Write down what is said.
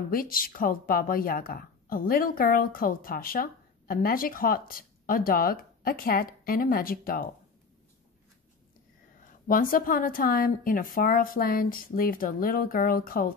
Witch called Baba Yaga, a little girl called Tasha, a magic hut, a dog, a cat, and a magic doll. Once upon a time, in a far-off land, lived a little girl called